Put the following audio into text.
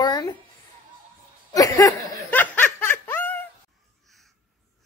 Corn.